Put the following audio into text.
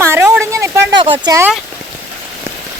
മരം ഒടിഞ്ഞ് നിപ്പുണ്ടോ കൊച്ചേ?